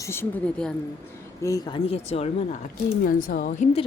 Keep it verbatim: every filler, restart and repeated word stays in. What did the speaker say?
주신 분에 대한 예의가 아니겠죠. 얼마나 아끼면서 힘들여.